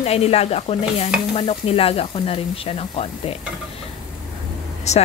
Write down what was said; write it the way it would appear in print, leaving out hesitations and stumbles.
Ay nilaga ko na yan. Yung manok nilaga ko na rin siya ng konti. So,